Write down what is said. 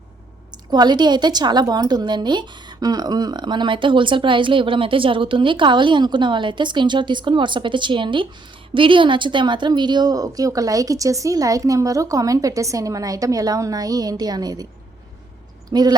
Quality అయితే చాలా బాగుంటుందండి. మనమైతే హోల్సేల్ ప్రైస్లో ఇవ్వడం అయితే జరుగుతుంది. కావాలి అనుకున్న వాళ్ళైతే స్క్రీన్ షాట్ తీసుకొని వాట్సాప్ అయితే చేయండి. వీడియో నచ్చితే మాత్రం వీడియోకి ఒక లైక్ ఇచ్చేసి like number comment పెట్టేసేయండి, మన ఐటమ్ ఎలా ఉన్నాయి ఏంటి అనేది. మీరు.